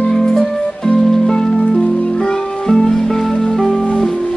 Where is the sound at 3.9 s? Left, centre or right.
Left.